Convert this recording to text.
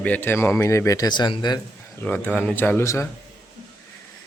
બેઠે મમ્મીને બેઠે છે અંદર, રોધવાનું ચાલુ છે.